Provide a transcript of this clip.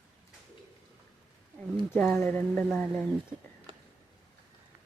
അഞ്ചാള് 2 4 5.